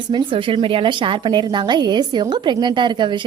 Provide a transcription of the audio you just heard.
Social மீடியால share பண்ணியிருந்தாங்க. S, இவங்க பிரெக்னெண்டா இருக்க விஷயம்.